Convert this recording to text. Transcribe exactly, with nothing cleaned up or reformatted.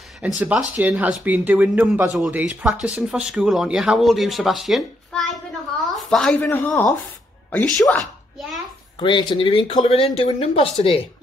And Sebastian has been doing numbers all day. He's practicing for school, aren't you? How old are you, Sebastian? Five and a half. Five and a half? Are you sure? Yes. Great, and have you been colouring in, doing numbers today?